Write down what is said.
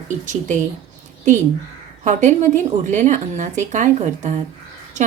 इच्छिते. 3. हॉटेलमधील उरलेल्या अन्नाचे काय करतात?